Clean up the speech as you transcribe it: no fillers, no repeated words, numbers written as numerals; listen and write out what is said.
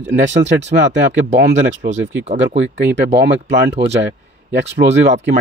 National threats में आते हैं आपके bombs and explosive, कि अगर कोई कहीं पे बॉम्ब प्लांट हो जाए या एक्सप्लोजिव आपकी।